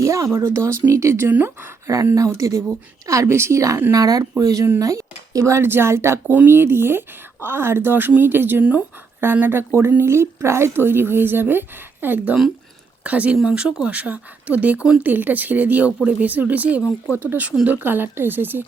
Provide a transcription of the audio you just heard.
দিয়ে আবারও 10 মিনিটের জন্য রান্না হতে দেব। আর বেশি নাড়ার প্রয়োজন নাই। এবার জালটা কমিয়ে দিয়ে আর 10 মিনিটের জন্য রান্নাটা করে নিলেই প্রায় তৈরি হয়ে যাবে একদম খাসির মাংস কষা। তো দেখুন, তেলটা ছেড়ে দিয়ে ওপরে ভেসে উঠেছে এবং কতটা সুন্দর কালারটা এসেছে।